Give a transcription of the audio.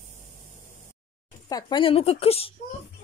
Так, Ваня, ну-ка, кыш.